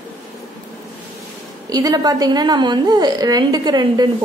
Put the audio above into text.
இதில் பார்த்தீங்கன்னா நம்ம வந்து 2க்கு 2ன்னு.